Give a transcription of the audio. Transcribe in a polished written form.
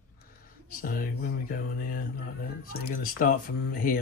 So when we go on here like that, so you're going to start from here.